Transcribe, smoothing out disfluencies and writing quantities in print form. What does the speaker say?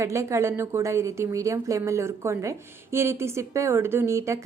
ಕಡಲೆಕಾಳನ್ನು ಕೂಡ ಈ ರೀತಿ ಮೀಡಿಯಂ ಫ್ಲೇಮಲ್ಲಿ ಹುರ್ಕೊಂಡ್ರೆ ಈ ರೀತಿ ಸಿಪ್ಪೆ ಒಡೆದು ನೀಟಾಗಿ.